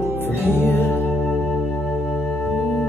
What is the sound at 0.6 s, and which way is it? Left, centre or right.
Music, left.